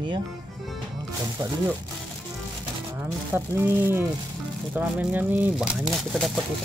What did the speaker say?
Ini ya. Kita buka dulu yuk. Mantap nih Ultramannya nih, banyak kita dapat.